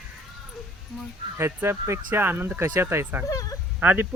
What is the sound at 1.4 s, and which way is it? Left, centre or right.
Speech, right.